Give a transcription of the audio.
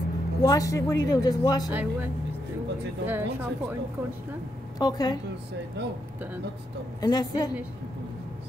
Wash it. What do you do? Just wash it? I wash with shampoo and conditioner. Okay. People say no, Done. not stop. And that's it? Finish.